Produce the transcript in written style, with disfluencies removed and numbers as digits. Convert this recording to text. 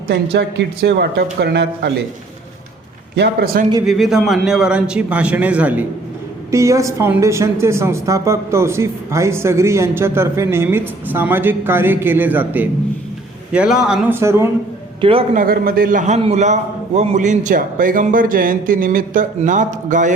त्यांच्या किटचे वाटप करण्यात आले. या प्रसंगी विविध मान्यवरांची भाषणे झाली. TS फाउंडेशनचे संस्थापक तौसिफ भाई सगरी यांच्यातर्फे नेहमीच सामाजिक कार्य केले जाते. याला अनुसरून टिळकनगरमध्ये लहान मुला व मुलींच्या पैगंबर जयंतीनिमित्त नात गायन.